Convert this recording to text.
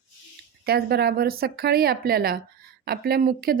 त्याचबरोबर सकाळी आपल्याला आपल्या मुख्य.